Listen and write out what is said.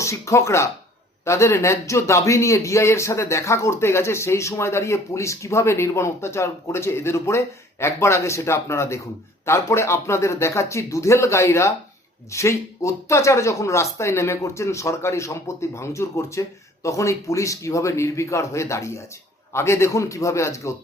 শিক্ষকরা তাদের ন্যায্য দাবি নিয়ে ডিআই এর সাথে দেখা করতে গেছে, সেই সময় দাঁড়িয়ে পুলিশ কিভাবে নির্মম অত্যাচার করেছে এদের উপরে, একবার আগে সেটা আপনারা দেখুন। তারপরে আপনাদের দেখাচ্ছি দুধেল গাইরা সেই অত্যাচার যখন রাস্তায় নেমে করছেন, সরকারি সম্পত্তি ভাঙচুর করছে, তখন এই পুলিশ কিভাবে নির্বিকার হয়ে দাঁড়িয়ে আছে। আগে দেখুন কিভাবে আজকে।